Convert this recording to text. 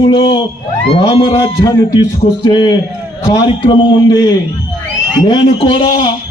రామరాజ్యాన్ని తీసుకొస్తే కార్యక్రమం ఉంది. నేను కూడా.